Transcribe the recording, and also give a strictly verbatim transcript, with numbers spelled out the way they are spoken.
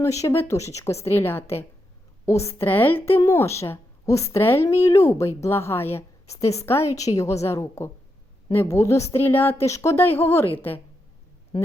Щебетушечку стріляти. Устрель, Тимоше, устрель, мій любий, благає, стискаючи його за руку. Не буду стріляти, шкода й говорити.